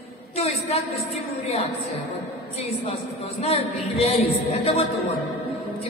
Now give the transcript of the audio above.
То есть как бы стимул-реакция. Вот те из вас, кто знают бихевиоризм, это вот он.